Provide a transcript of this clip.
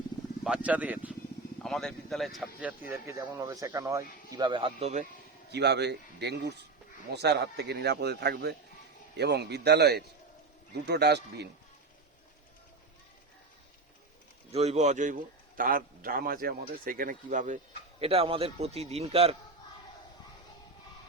বাচ্চাদের, আমাদের বিদ্যালয়ের ছাত্রছাত্রীদেরকে যেমনভাবে শেখানো হয় কীভাবে হাত ধোবে, কীভাবে ডেঙ্গুর মশার হাত থেকে নিরাপদে থাকবে এবং বিদ্যালয়ের দুটো ডাস্টবিন, জৈব অজৈব, তার ড্রাম আছে আমাদের, সেখানে কিভাবে, এটা আমাদের প্রতিদিনকার।